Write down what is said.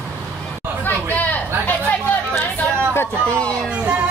帅哥，哎，帅哥，你买那个。一张。